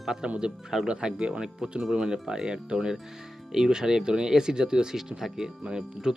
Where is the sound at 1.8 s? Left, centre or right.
Centre.